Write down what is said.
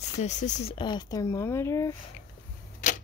This is a thermometer.